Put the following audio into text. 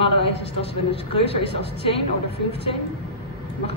Normalerweise ist das, wenn es größer ist als 10 oder 15, machen.